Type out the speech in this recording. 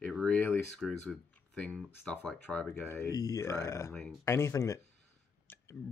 It really screws with stuff like Tri-Brigade, Dragon Link. Anything that